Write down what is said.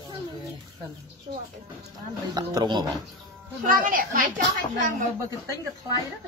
ដាក់ត្រង់ហ៎បង ខ្លាំងនេះបាយចោះឲ្យខ្លាំង បើគេទិញក៏ថ្លៃដែរ។